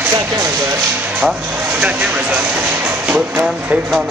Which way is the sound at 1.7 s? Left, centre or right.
Right.